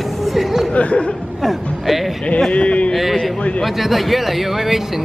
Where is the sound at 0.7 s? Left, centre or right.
Left.